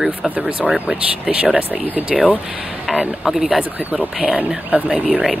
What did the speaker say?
Roof of the resort, which they showed us that you could do. And I'll give you guys a quick little pan of my view right